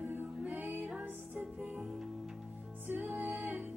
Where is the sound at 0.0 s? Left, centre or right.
Right.